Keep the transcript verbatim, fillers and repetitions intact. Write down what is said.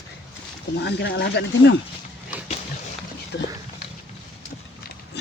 Kumaan ka ng alaga ni Timyong. Ito.